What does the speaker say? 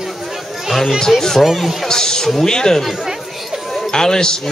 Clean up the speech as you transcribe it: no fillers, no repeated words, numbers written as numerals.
And from Sweden, Alice.